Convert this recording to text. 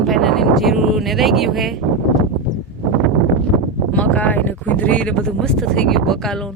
Finally જીરું નેદાઈ ગયું હે, મકાઈ ને ખૂંદરી ને બધું મસ્ત થઈ ગયું, બકાલો.